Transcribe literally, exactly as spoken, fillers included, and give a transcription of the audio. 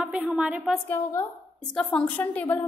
पे हमारे पास क्या होगा, इसका फंक्शन टेबल।